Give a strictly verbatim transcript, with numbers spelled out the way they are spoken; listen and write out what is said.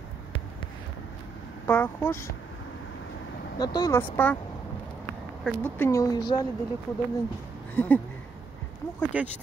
Похож на Тойла Спа. Как будто не уезжали далеко, да, Дань? Ну, хотя.